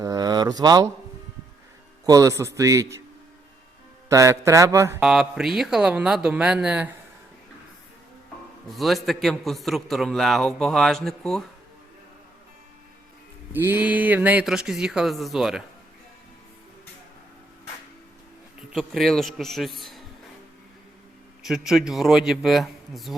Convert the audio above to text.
Розвал. Колесо стоїть так, як треба. А приїхала вона до мене з ось таким конструктором Лего в багажнику. І в неї трошки з'їхали зазори. Тут то крилишко щось чуть-чуть вроді би.